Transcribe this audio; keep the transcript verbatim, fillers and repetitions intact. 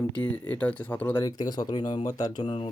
এটা হচ্ছে সতেরো তারিখ থেকে সতেরোই নভেম্বর, তার জন্য।